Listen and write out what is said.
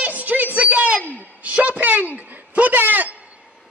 Streets again, shopping for their.